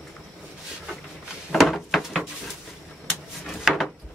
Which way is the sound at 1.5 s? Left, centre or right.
Centre.